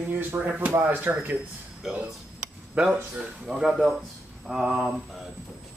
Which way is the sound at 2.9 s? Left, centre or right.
Centre.